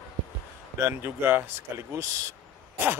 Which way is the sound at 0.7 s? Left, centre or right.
Right.